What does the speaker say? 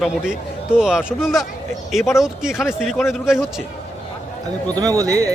মোটামুটি। তো শফিউলদা, এবারেও কি এখানে সিলিকনের দুর্গাই হচ্ছে? আমি প্রথমে বলি,